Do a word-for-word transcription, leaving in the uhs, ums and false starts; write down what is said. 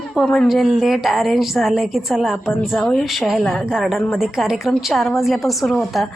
म्हणजे late arrange झालं की चला आपण जाऊया शाळेला गार्डनमध्ये. कार्यक्रम चार वाजल्यापासून सुरू होता.